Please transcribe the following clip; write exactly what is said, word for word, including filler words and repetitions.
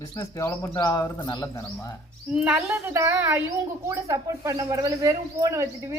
Business development ஆகிறது நல்லது தானம்மா? நல்லதுதான். இவங்க கூட சப்போர்ட் பண்ண பரவாயில்ல, வெறும் போனை வச்சுட்டு.